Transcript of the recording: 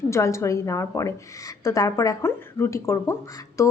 জল ছড়িয়ে নেওয়ার পরে। তো তারপর এখন রুটি করব। তো।